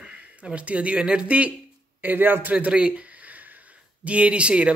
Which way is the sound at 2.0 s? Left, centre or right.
Right.